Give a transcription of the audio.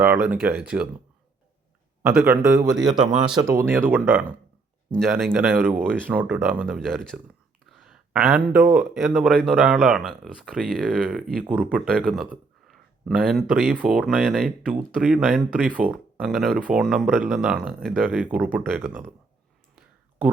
ഒരാളെനിക്ക് അയച്ചു തന്നു. അത് കണ്ട് വലിയ തമാശ തോന്നിയത് കൊണ്ടാണ് ഞാനിങ്ങനെ ഒരു വോയിസ് നോട്ട് ഇടാമെന്ന് വിചാരിച്ചത്. ആൻഡോ എന്ന് പറയുന്ന ഒരാളാണ് ഈ കുറിപ്പിട്ടേക്കുന്നത്. 9349823934 അങ്ങനെ ഒരു ഫോൺ നമ്പറിൽ നിന്നാണ് ഇദ്ദേഹം ഈ കുറിപ്പിട്ടേക്കുന്നത്.